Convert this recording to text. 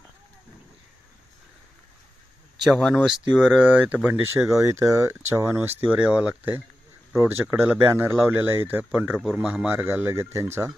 चव्हाण वस्तीवर इथं भंडीशेगाव इथं चव्हाण वस्तीवर यावं लागतंय. रोडच्या कडेला बॅनर लावलेला आहे इथं पंढरपूर महामार्गाला लगत त्यांचा.